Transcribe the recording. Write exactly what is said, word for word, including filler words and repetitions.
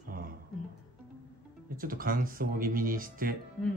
ああ、ちょっと乾燥気味にして。うん。